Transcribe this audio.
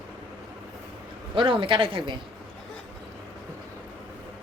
ওরকমই কাটাই থাকবে।